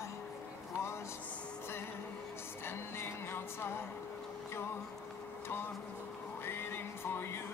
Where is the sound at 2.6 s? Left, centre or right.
Left.